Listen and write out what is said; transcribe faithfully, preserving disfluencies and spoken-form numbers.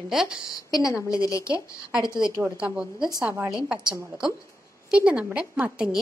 പിന്നെ നമ്മളിതിലേക്ക് അടുത്തത് ഇട്ട് കൊടുക്കാൻ പോകുന്നത് സവാളയും പച്ചമുളകും പിന്നെ നമ്മുടെ മത്തങ്ങയും.